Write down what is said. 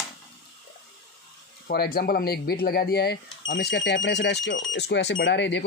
For example हमने एक beat लगा दिया है, हम इसका टेम्परेचर इसको ऐसे बढ़ा रहे हैं। देखो।